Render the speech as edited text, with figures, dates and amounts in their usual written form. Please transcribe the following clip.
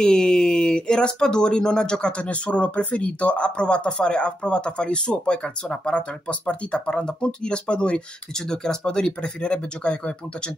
E Raspadori non ha giocato nel suo ruolo preferito, ha provato a fare il suo. Poi Calzona ha parlato nel post partita parlando appunto di Raspadori, dicendo che Raspadori preferirebbe giocare come punta centrale.